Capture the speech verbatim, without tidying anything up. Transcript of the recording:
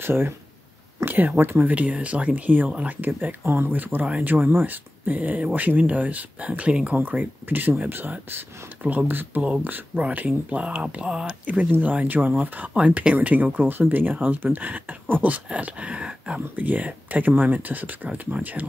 So, yeah, watch my videos. I can heal and I can get back on with what I enjoy most. Yeah, washing windows, cleaning concrete, producing websites, vlogs, blogs, writing, blah, blah, everything that I enjoy in life. I'm parenting, of course, and being a husband and all that. Um, but yeah, take a moment to subscribe to my channel.